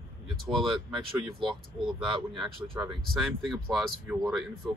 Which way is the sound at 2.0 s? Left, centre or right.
Centre.